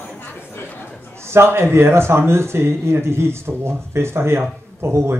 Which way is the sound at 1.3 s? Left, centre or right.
Right.